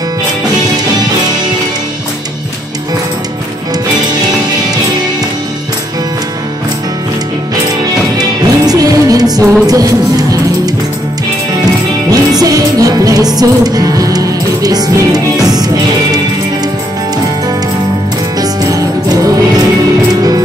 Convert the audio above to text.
Wandering into the night, wanting a place to hide this weary soul. This vagabond.